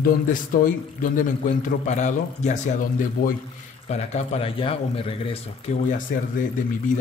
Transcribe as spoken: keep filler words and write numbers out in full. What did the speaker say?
Dónde estoy, dónde me encuentro parado y hacia dónde voy, para acá, para allá o me regreso, qué voy a hacer de, de mi vida.